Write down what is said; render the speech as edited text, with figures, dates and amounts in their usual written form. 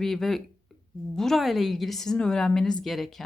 Ve burayla ilgili sizin öğrenmeniz gereken.